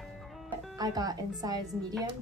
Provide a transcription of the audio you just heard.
I got in size medium.